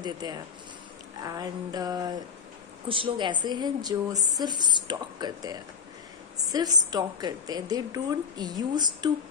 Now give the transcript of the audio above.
देते हैं। एंड कुछ लोग ऐसे हैं जो सिर्फ स्टॉक करते हैं, सिर्फ स्टॉक करते हैं। They don't use to.